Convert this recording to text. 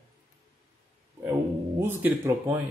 O uso que ele propõe.